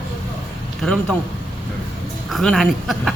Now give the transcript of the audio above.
드럼통. 그건 아니야.